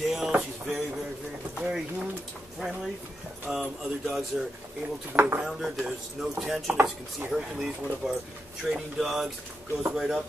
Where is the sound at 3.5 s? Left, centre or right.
Centre.